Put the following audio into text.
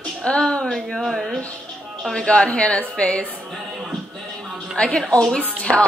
Oh my gosh. Oh my god, Hannah's face. I can always tell.